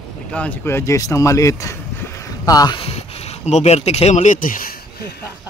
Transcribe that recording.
Ikaw si Kuya Jess ng maliit. Ah, ang vertex sa'yo maliit eh.